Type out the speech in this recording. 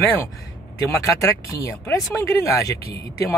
Vendo? Tem uma catraquinha, parece uma engrenagem aqui. E tem uma